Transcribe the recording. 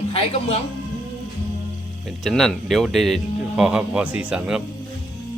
ไทยกับเมือง เป๋นจะนั้น เดี๋ยวได้ผ่อครับ ผ่อสีสันครับ